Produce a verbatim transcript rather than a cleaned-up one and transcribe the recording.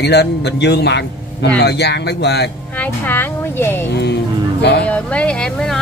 Lên Bình Dương mà một Dạ. thời gian mới về. Hai tháng mới về. Ừ. Về rồi mới em mới nói.